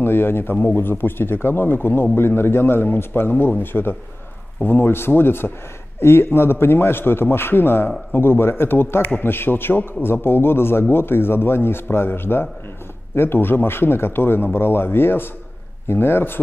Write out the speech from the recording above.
И они там могут запустить экономику, но, блин, на региональном, муниципальном уровне все это в ноль сводится. И надо понимать, что эта машина, ну, грубо говоря, это вот так вот на щелчок за полгода, за год и за два не исправишь, да? Это уже машина, которая набрала вес, инерцию.